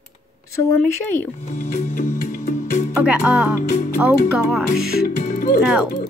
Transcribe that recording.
So let me show you. Okay, oh gosh. No.